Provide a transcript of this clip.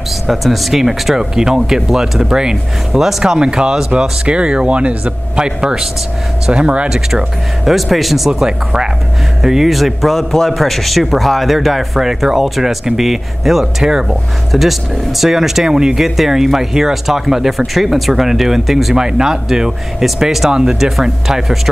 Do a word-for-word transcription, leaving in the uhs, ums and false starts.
That's an ischemic stroke. You don't get blood to the brain. The less common cause, but a scarier one, is the pipe bursts, so hemorrhagic stroke. Those patients look like crap. They're usually blood, blood pressure super high, they're diaphoretic, they're altered as can be, they look terrible. So just so you understand, when you get there and you might hear us talking about different treatments we're gonna do and things we might not do, it's based on the different types of stroke.